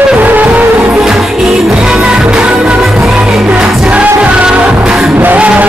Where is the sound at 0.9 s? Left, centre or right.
Centre.